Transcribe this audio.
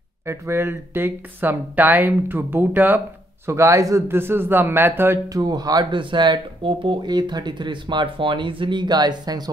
It will take some time to boot up. So guys, this is the method to hard reset Oppo A33 smartphone easily. Guys, thanks for